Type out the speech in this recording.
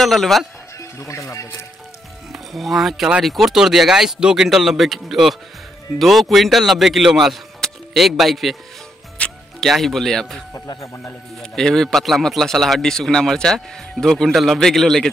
माल 2 quintal 90 kilo. वहाँ क्या record तोड़ दिया guys, 2 quintal 90 kilo, 2 quintal 90 kilo माल एक बाइक पे, क्या ही बोले आप। पतला सा बंडा लेके गया। ये भी पतला मतला साला हड्डी सूखना मरचा 2 क्विंटल 90 किलो लेके।